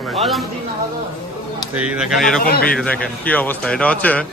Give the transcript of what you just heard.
এই দেখেন এরকম ভিড়, দেখেন কি অবস্থা। এটা হচ্ছে।